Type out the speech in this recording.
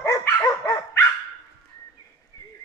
(no speech)